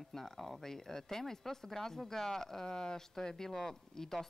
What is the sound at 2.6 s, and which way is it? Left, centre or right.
Speech, left.